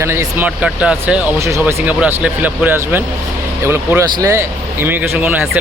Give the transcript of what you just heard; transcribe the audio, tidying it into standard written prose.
এখানে যে স্মার্ট কার্ডটা আছে, অবশ্যই সবাই সিঙ্গাপুরে আসলে ফিল আপ করে আসবেন। এগুলো করে আসলে ইমিগ্রেশন কোনো হ্যাসেল।